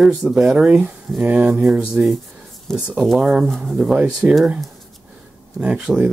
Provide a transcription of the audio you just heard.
Here's the battery, and here's this alarm device here. And actually